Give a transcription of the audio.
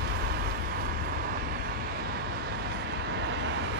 (no speech)